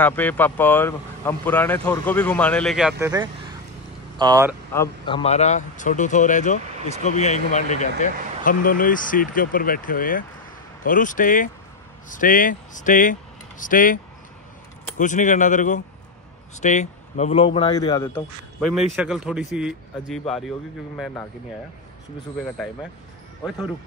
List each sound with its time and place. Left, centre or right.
0.0 s speech: centre
4.2 s speech: centre
4.7 s speech: centre
15.0 s a man's voice: left; by 21.3 s centre